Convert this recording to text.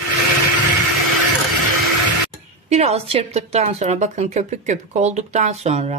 Biraz çırptıktan sonra bakın köpük köpük olduktan sonra.